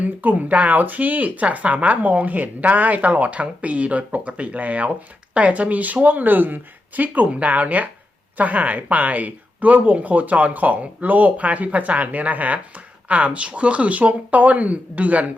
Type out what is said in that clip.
กลุ่มดาวที่จะสามารถมองเห็นได้ตลอดทั้งปีโดยปกติแล้ว แต่จะมีช่วงหนึ่งที่กลุ่มดาวเนี้ยจะหายไปด้วยวงโคจรของโลกพระอาทิตย์พระจันทร์เนี่ยนะฮะ ก็คือช่วงต้นเดือน